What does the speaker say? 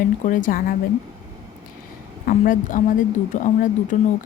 করে জানাবেন। আমরা দুটো নৌকা।